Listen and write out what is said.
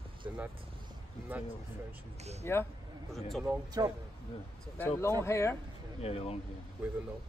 The natte in French is the long Chop. Hair. The long hair. Yeah, the long hair. With an O.